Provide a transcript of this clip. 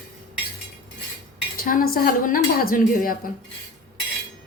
छान असं हलवून ना भाजून घेऊया आपण.